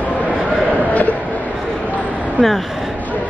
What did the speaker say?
Nah.